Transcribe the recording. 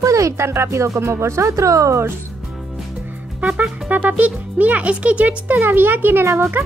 Puedo ir tan rápido como vosotros. Papá, Papá Pig, mira, es que George todavía tiene la boca.